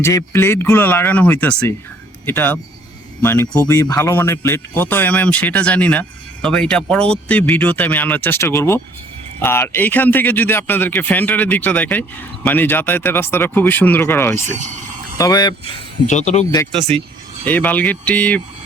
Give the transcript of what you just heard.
যে প্লেটগুলো লাগানো হইতাছে এটা মানে খুবই ভালো মানের প্লেট, কত mm সেটা জানি না, তবে এটা পরবর্তী ভিডিওতে আমি আনার চেষ্টা করব। আর এইখান থেকে যদি আপনাদেরকে ফ্যান্টারের দিকটা দেখাই, মানে যাতায়াতের রাস্তাটা খুবই সুন্দর করা হয়েছে। তবে যতটুকু দেখতাছি এই বালগেটটি